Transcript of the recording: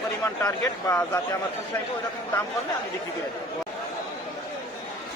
পরিমাণ টার্গেট বা যাতে আমার পোষাইব ওইরকম দাম করলে আমি বিক্রি করে দেবো।